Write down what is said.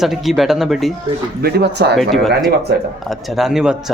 কি বেটা না বেটি? বেটি বাচ্চা। বেটি বাচ্চা। রানী বাচ্চা এটা। আচ্ছা, রানী বাচ্চা।